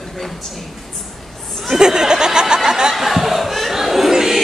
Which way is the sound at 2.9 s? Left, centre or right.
Centre.